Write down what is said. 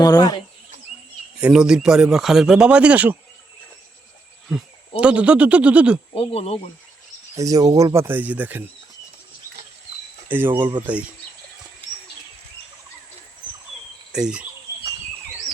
আমারও এই নদীর পাড়ে বা খালের পাড়ে। বাবা এদিকে আসো। তো তো তো তো তো তো ওগল ওগল। এই যে ওগল পাতা, এই যে দেখেন, এই যে ওগল পাতা, এই যে।